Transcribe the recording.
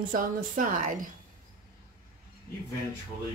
On the side. Eventually.